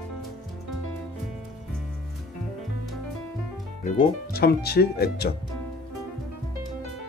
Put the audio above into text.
그리고 참치 액젓.